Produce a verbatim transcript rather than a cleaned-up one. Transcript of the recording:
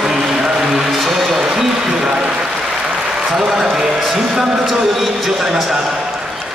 並びに賞状金一封が佐渡ヶ嶽審判部長より授与されました。